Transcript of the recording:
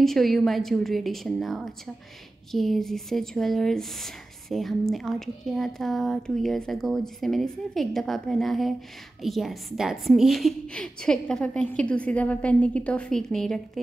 Show you my jewellery edition now. अच्छा, ये जीसे jewellers से हमने ऑर्डर किया था 2 इयर्स अगो, जिसे मैंने सिर्फ एक दफ़ा पहना है। Yes, that's me, जो एक दफ़ा पहन के दूसरी दफ़ा पहनने की तौफीक नहीं रखते।